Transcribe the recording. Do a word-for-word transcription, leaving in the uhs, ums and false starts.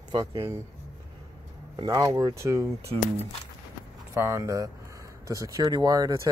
Fucking an hour or two to find the, the security wire to